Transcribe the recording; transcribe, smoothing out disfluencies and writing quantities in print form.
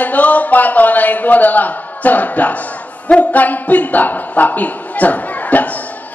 Itu Pak Tona itu adalah cerdas, bukan pintar, tapi cerdas.